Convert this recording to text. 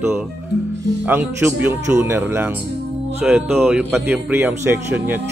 Ang tube yung tuner lang. So ito, yung pati yung preamp section niya.